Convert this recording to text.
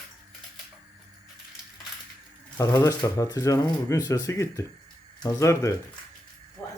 Arkadaşlar, Hatice Hanım'ın bugün sesi gitti. Nazar değdi.